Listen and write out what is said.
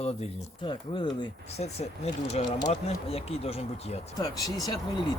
Холодильник. Так, вилили. Все це не дуже ароматне. А який должен бути яд? Так, 60 мл.